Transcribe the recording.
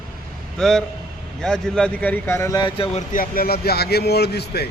तर या जिल्हाधिकारी कार्यालयाच्या वरती आपल्याला जे आगेमोहळ दिसतंय.